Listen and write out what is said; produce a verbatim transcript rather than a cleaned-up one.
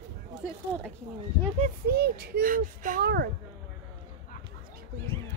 What's it called? I can't even. You can see two stars. People using their